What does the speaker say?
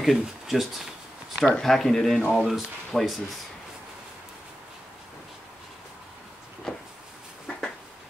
You can just start packing it in all those places.